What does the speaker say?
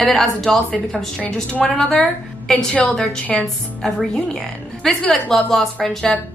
And then as adults, they become strangers to one another until their chance of reunion. It's basically like love, loss, friendship.